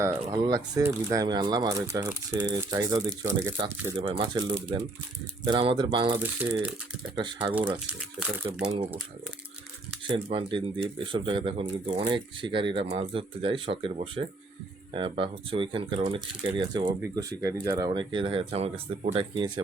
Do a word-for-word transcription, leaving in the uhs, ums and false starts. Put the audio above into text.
ভালো লাগছে বিধায় আমি আনলাম। আর এটা হচ্ছে চাহিদাও দেখছি অনেকে চাচ্ছে যে ভাই মাছের লুট দেন। তাহলে আমাদের বাংলাদেশে একটা সাগর আছে, সেটা হচ্ছে বঙ্গোপসাগর, সেন্ট মার্টিন দ্বীপ, এসব জায়গাতে এখন কিন্তু অনেক শিকারীরা মাছ ধরতে যায় শখের বসে, বা হচ্ছে ওইখানকার অনেক শিকারী আছে, অভিজ্ঞ শিকারী, যারা অনেকে দেখা যাচ্ছে আমার কাছ থেকে প্রোডাক্ট নিয়েছে।